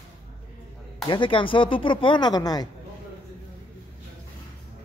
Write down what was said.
Ya se cansó. Tú propon, Adonai.